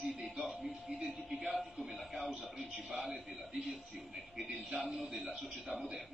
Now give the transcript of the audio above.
Dei dogmi identificati come la causa principale della deviazione e del danno della società moderna.